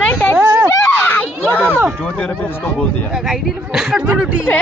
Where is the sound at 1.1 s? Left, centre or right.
Left.